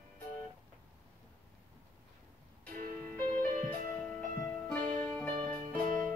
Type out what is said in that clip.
(no speech)